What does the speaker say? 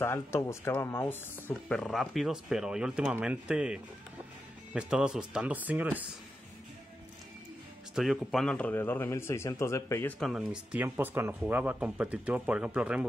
Salto, buscaba mouse súper rápidos, pero yo últimamente me he estado asustando, señores. Estoy ocupando alrededor de 1600 DPI cuando en mis tiempos, cuando jugaba competitivo, por ejemplo Rainbow.